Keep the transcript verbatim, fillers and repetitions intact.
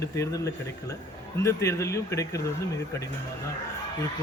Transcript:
தேர்தலில் கிடைக்கல. இந்த தேர்தலையும் கிடைக்கிறது வந்து மிக கடினமாக தான் இருக்கும்.